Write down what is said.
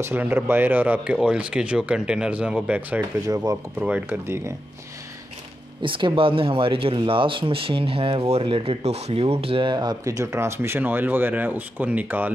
Cylinder बाहर है और आपके ऑयल्स के जो कंटेनर्स हैं वो बैक साइड पे जो है वो आपको प्रोवाइड कर दिए गए हैं। इसके बाद में हमारी जो लास्ट मशीन है वो related to fluids है। आपके जो ट्रांसमिशन ऑयल वगैरह है उसको निकाल।